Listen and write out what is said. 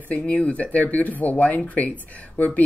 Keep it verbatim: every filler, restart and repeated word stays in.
If they knew that their beautiful wine crates were being